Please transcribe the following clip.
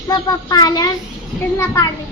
मग पप्पा आल्यावर त्यांना पाणी.